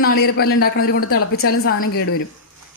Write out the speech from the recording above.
നാളികേരപ്പാൽ ഉണ്ടാക്കണവർ കൊണ്ട് തിളപ്പിച്ചാലും സാധനം കേടുവരും.